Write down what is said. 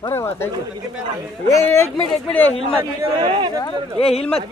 अरे वाह, thank you. ये एक मिनट, एक मिनट, ये हिल मत, ये हिल मत।